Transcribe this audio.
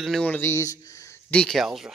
A new one of these decals.